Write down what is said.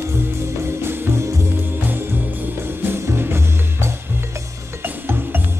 (no speech)